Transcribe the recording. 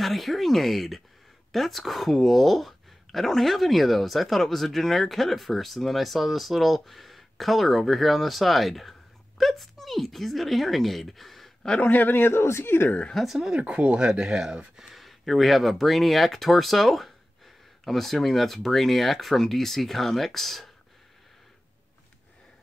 Got a hearing aid. That's cool. I don't have any of those. I thought it was a generic head at first, and then I saw this little color over here on the side. That's neat. He's got a hearing aid. I don't have any of those either. That's another cool head to have. Here we have a Brainiac torso. I'm assuming that's Brainiac from DC Comics.